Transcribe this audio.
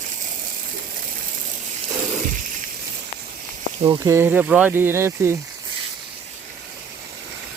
โอเค เรียบร้อยดีนะ FC.